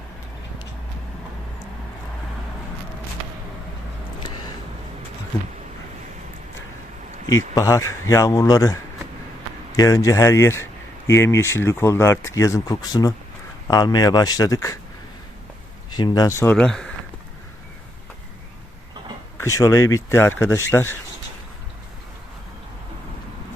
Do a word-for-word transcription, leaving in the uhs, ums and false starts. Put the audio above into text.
Bakın, ilkbahar yağmurları yağınca her yer yemyeşillik oldu artık. Yazın kokusunu almaya başladık. Şimdiden sonra kış olayı bitti arkadaşlar.